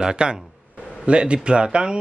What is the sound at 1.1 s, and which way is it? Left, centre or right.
Speech, right.